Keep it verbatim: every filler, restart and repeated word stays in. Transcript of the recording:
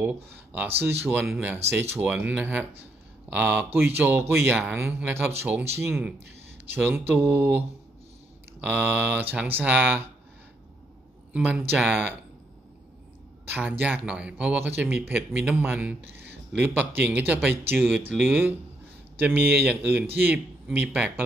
ซื่อชวนเนี่ยเสฉวนนะฮะ กุ้ยโจวกุ้ยหยางนะครับฉงชิ่ง เฉิงตู ฉางซา มันจะ ทานยากหน่อย เพราะว่าเขาจะมีเผ็ดมีน้ำมัน หรือปักกิ่งก็จะไปจืดหรือ จะมีอย่างอื่นที่มีแปลกประ